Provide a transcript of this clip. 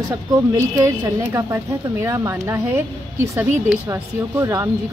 सबको मिलकर चलने का पथ है। तो मेरा मानना है कि सभी देशवासियों को राम जी।